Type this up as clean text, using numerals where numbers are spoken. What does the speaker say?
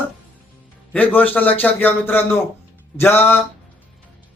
हे गोष्ट लक्षात घ्या मित्रांनो. ज्या